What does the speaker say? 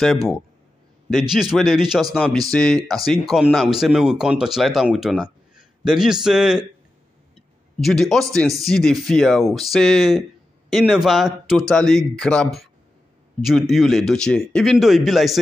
Table. The gist wey dey reach us now be say, as e come now, we say make we come torchlight am with una. The gist say Judy Austin see the fear o, say e never totally grab Yul Edochie, even though e be like say.